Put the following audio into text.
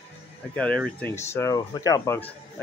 I got everything so, look out, bugs.